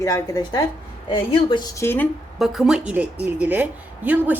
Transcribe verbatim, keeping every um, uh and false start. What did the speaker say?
Arkadaşlar, e, yılbaşı çiçeğinin bakımı ile ilgili. Yılbaşı